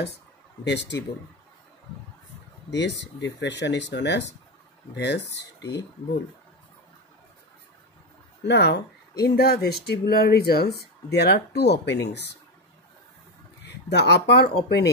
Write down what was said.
Vestibule. This depression is known as vestibule. Now, in the vestibular regions, there are two openings. The upper opening